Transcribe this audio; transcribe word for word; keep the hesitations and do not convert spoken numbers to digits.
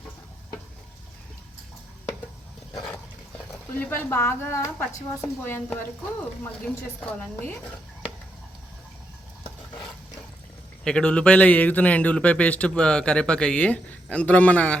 ఉల్లిపాయలు బాగా పచ్చివాసన పోయేంత వరకు మగ్గించేసుకోవాలండి. ఇక్కడ ఉల్లిపాయలు అవి ఏగుతున్నాయండి. ఉల్లిపాయ పేస్ట్, కరివేపాకు అయ్యి. అంతలో మన.